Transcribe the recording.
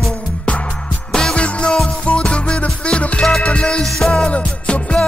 There is no food to really feed the population. So.